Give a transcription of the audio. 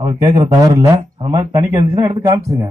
அவர் கேட்குற தவறு இல்லை. அந்த மாதிரி தணிக்கை இருந்துச்சுன்னா எடுத்து காமிச்சிருங்க.